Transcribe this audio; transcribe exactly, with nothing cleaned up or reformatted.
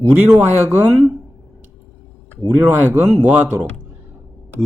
우리로 하여금 우리로 하여금 뭐 하도록?